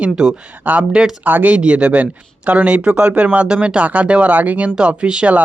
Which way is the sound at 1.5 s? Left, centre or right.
Right.